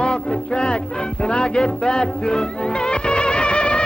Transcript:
Off the track, and I get back to.